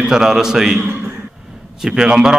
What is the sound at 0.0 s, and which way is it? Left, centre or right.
Speech, centre.